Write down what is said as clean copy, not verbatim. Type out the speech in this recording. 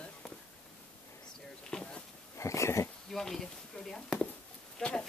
Stairs are flat. Okay. You want me to go down? Go ahead.